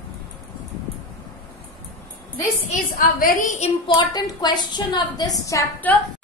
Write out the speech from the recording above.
This is a very important question of this chapter.